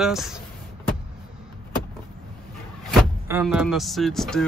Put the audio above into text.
This. And then the seats do